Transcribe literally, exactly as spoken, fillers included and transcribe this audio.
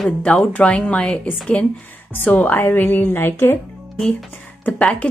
Without drying my skin, so I really like it. The package.